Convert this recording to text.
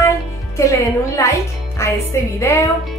Que le den un like a este video.